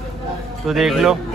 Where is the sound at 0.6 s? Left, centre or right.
Centre.